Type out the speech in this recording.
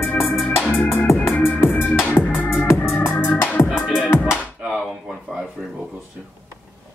Up it at 1.5 for your vocals too.